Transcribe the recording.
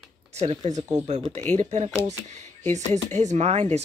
to the physical, but with the Eight of Pentacles, his mind is